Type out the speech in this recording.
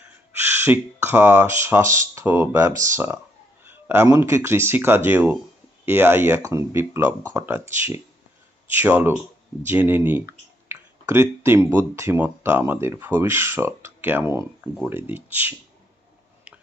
শিক্ষা, স্বাস্থ্য, ব্যবসা, এমনকি কৃষিকাজেও এআই এখন বিপ্লব ঘটাচ্ছে। চলো জেনে নিই কৃত্রিম বুদ্ধিমত্তা আমাদের ভবিষ্যৎ কেমন গড়ে দিচ্ছে।